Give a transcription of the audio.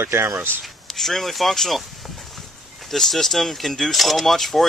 Cameras. Extremely functional. This system can do so much for